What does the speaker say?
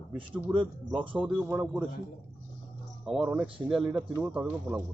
বিষ্ণুপুরের ব্লক সভাপতিকে প্রণাম করেছি, আমার অনেক সিনিয়র লিডার তৃণমূল, তাদেরকেও প্রণাম করেছি।